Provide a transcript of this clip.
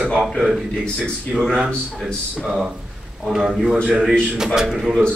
Hexacopter, it can take 6 kilograms. It's on our newer generation flight controller, it's